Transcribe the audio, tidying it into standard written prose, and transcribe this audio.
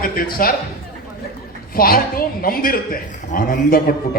Sir, fault ನಮ್ದಿರುತ್ತೆ. Ananda ಪಟ್ಬಿಟ್ಟ.